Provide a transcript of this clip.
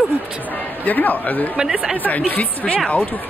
Hupt. Ja, genau. Also man ist einfach ein Krieg zwischen Autofahrern.